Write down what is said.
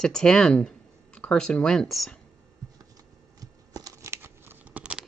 To 10, Carson Wentz.